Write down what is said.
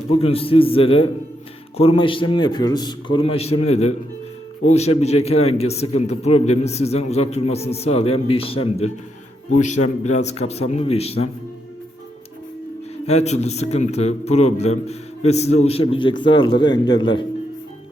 Bugün sizlere koruma işlemini yapıyoruz. Koruma işlemi nedir? Oluşabilecek herhangi sıkıntı, problemin sizden uzak durmasını sağlayan bir işlemdir. Bu işlem biraz kapsamlı bir işlem. Her türlü sıkıntı, problem ve size oluşabilecek zararları engeller.